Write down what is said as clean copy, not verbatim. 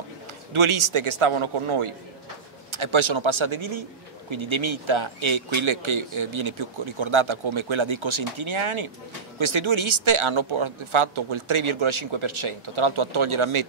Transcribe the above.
Due liste che stavano con noi e poi sono passate di lì, quindi De Mita e quelle che viene più ricordata come quella dei Cosentiniani. Queste due liste hanno fatto quel 3,5%, tra l'altro a togliere a me.